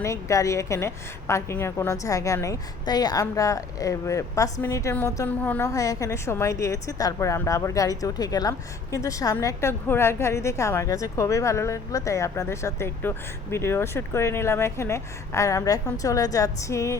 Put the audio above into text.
অনেক গাড়ি এখানে, পার্কিংয়ের কোনো জায়গা নেই। তাই আমরা 5 মিনিটের মতন মনে হয় এখানে সময় দিয়েছি। তারপরে আমরা আবার গাড়িতে উঠে গেলাম। কিন্তু সামনে একটা ঘোড়ার গাড়ি দেখে আমার কাছে খুবই ভালো লাগলো, তাই আপনাদের সাথে একটু ভিডিও শ্যুট করে নিলাম এখানে। আর আমরা এখন চলে যাচ্ছি।